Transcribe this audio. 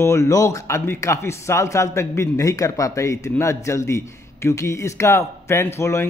लोग आदमी काफ़ी साल साल तक भी नहीं कर पाता है इतना जल्दी, क्योंकि इसका फैन फॉलोइंग।